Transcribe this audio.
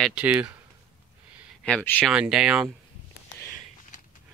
Had to have it shine down.